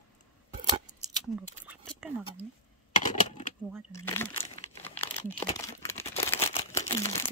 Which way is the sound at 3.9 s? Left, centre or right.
Centre.